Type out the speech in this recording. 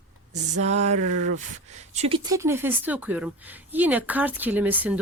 Zarf. Çünkü tek nefeste okuyorum. Yine kart kelimesinde.